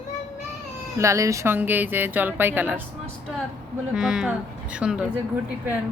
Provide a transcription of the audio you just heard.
লালের সঙ্গে এই যে জলপাই কালার। মাস্টার বলে কথা। সুন্দর। এই যে ঘটি প্যান্ট।